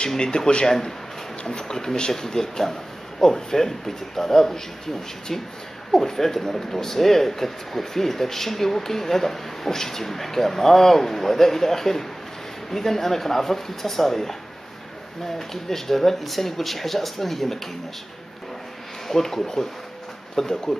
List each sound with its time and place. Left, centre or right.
0.3 s speech: left
0.7 s speech: centre
5.9 s speech: centre
19.0 s speech: centre